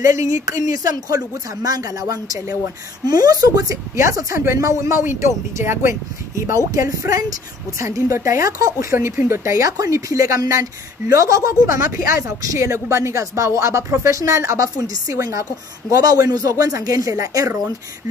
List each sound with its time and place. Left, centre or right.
0.0 s speech: right
5.6 s speech: right
8.9 s speech: right